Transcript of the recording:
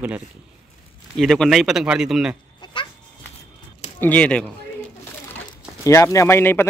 Colour की। ये देखो नई पतंग फाड़ दी तुमने। ये देखो, ये आपने हमारी नई पतंग।